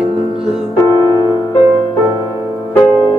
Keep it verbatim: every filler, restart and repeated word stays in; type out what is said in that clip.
Blue.